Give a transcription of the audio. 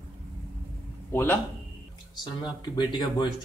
ओला? Sir मैं आपकी बेटी का बॉयफ्रेंड।